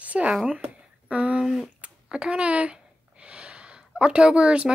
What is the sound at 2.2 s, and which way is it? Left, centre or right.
Speech, right.